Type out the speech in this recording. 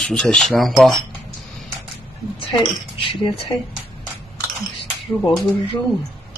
蔬菜西兰花，菜吃点菜，肉包子是肉。